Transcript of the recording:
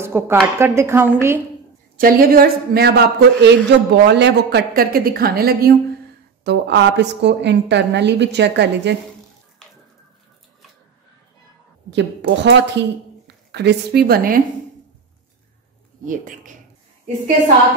इसको काट कर दिखाऊंगी। चलिए व्यूअर्स, मैं अब आपको एक जो बॉल है वो कट करके दिखाने लगी हूँ, तो आप इसको इंटरनली भी चेक कर लीजिए। ये बहुत ही क्रिस्पी बने, ये देखिए। इसके साथ।